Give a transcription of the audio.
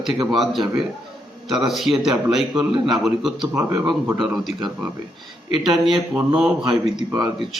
থেকে বাদ যাবে, তারা সিএতে অ্যাপ্লাই করলে নাগরিকত্ব পাবে এবং ভোটার অধিকার পাবে। এটা নিয়ে কোনো ভয়ভীতি পাওয়ার কিছু।